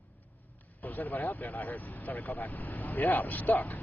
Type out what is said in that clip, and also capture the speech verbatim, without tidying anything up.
Was anybody out there? And I heard somebody come back, yeah, I'm stuck.